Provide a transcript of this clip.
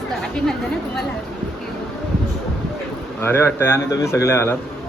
अभिनंदन आहे तुम्हाला. अरे वाटतंय आणि तुम्ही सगळे आलात.